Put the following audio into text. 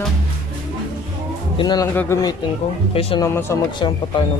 Yun na lang gagamitin ko. Kaysa naman sa magsayang pa tayo ng